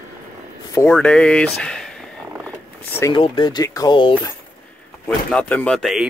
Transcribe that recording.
4 days, single digit cold with nothing but the